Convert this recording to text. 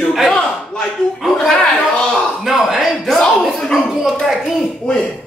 You done. Like you had it. No, I ain't done. It's over for you. I'm going back in. When?